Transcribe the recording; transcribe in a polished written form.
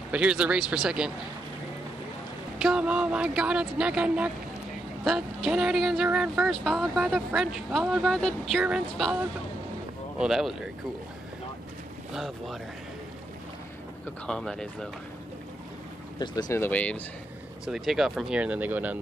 But here's the race for second. Come on, my God, it's neck and neck. The Canadians are in first, followed by the French, followed by the Germans, followed by... Oh, that was very cool. Love water. Look how calm that is, though. Just listen to the waves. So they take off from here and then they go down.